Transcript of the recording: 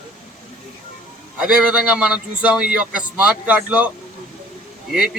అదేవిధంగా మనం చూసాం, ఈ యొక్క స్మార్ట్ కార్డులో ఏటీఎం.